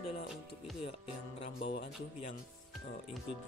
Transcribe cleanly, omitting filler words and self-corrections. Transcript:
Adalah untuk itu ya, yang RAM bawaan tuh yang include.